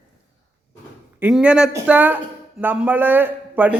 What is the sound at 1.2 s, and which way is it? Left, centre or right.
A man's voice, centre.